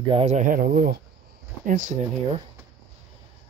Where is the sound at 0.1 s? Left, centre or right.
Right.